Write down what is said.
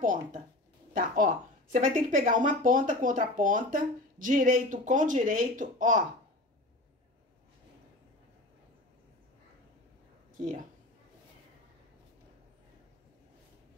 Ponta, tá? Ó, você vai ter que pegar uma ponta com outra ponta, direito com direito, ó. Aqui, ó.